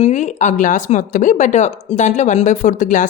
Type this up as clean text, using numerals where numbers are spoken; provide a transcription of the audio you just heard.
ఆ గ్లాస్ మొత్తమే, బట్ దాంట్లో 1/4 గ్లాస్.